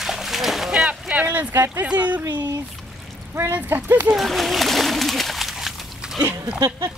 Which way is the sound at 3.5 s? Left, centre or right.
Right.